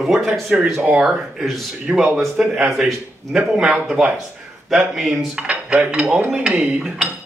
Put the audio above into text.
The Vortx Series R is UL listed as a nipple mount device. That means that you only need